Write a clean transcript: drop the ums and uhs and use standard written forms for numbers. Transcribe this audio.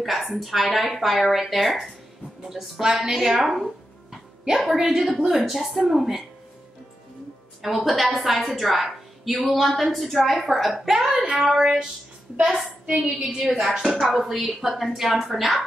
We've got some tie-dye fire right there. We'll just flatten it out. Yep, we're gonna do the blue in just a moment. And we'll put that aside to dry. You will want them to dry for about an hour-ish. The best thing you could do is actually probably put them down for now.